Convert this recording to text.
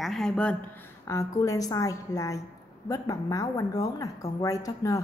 Cả hai bên. Cullen sign là vết bầm máu quanh rốn nè, còn Grey Turner.